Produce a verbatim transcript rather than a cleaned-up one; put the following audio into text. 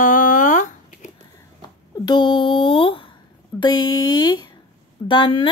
ضو، ضي، ضن.